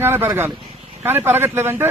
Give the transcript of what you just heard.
పెరగాలి. కానీ పెరగట్లేదంటే.